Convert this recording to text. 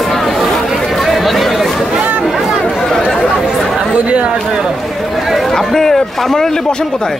আপনি পার্মানেন্টলি বসেন কোথায়?